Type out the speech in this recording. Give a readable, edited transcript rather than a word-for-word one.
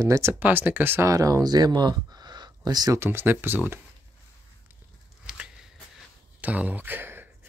Necepās nekas ārā un ziemā, lai siltums nepazūd. Tālūk.